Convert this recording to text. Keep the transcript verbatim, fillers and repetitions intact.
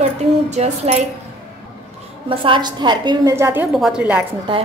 करती हूँ, just like massage therapy भी मिल जाती है और बहुत रिलैक्स मिलता है।